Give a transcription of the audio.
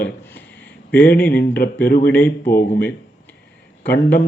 பேணி நின்ற பெருவினை போகுமே. கண்டம்.